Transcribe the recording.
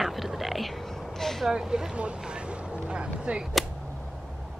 Outfit of the day. Also, give it more time. Alright, so.